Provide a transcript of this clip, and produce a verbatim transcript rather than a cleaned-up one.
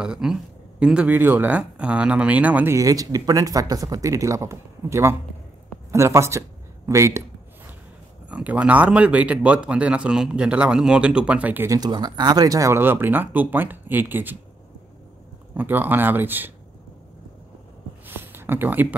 ம், இந்த வீடியோவில் நம்ம மெயினாக வந்து ஏஜ் டிபெண்டன்ட் ஃபேக்டர்ஸை பற்றி டீட்டெயிலாக பார்ப்போம், ஓகேவா? அதில் ஃபஸ்ட்டு வெயிட், ஓகேவா? Normal wait at birth வந்து என்ன சொல்லணும்? ஜென்ரலாக வந்து more than two point five கேஜின்னு சொல்லுவாங்க. ஆவரேஜாக எவ்வளவு அப்படின்னா two point eight KG, ஓகேவா? ஆன் ஆவரேஜ், ஓகேவா? இப்போ.